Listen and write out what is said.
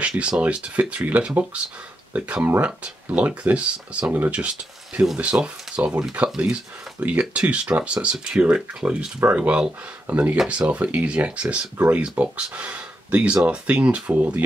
Specially sized to fit through your letterbox. They come wrapped like this, so I'm going to just peel this off. So I've already cut these, but you get two straps that secure it closed very well, and then you get yourself an easy access Grazebox. These are themed for the